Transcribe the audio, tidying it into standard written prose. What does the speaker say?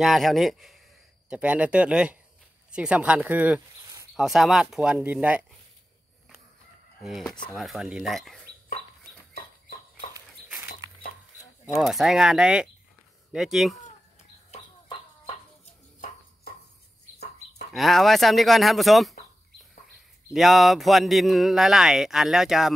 ຫຍ້າແຖວນີ້ຈະແປນເອີເຕີດເລີຍ. ສິ່ງສຳຄັນຄືເຮົາສາມາດພວນດິນໄດ້. ນີ້ສາມາດພວນດິນໄດ້. ໂອ້ ໃຊ້ງານໄດ້ຈິງ. ເອົາໄວ້ສ່ຳນີ້ກ່ອນທ່ານຜູ້ຊົມ. ດຽວພວນດິນຫຼາຍໆອັນແລ້ວຈະ